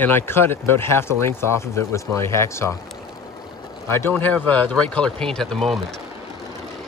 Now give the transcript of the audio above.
And I cut about half the length off of it with my hacksaw. I don't have the right color paint at the moment.